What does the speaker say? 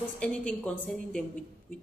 Anything concerning them with.